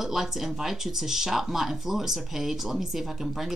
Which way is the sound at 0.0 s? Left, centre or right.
Centre.